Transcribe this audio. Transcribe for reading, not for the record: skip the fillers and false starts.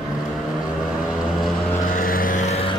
(no speech)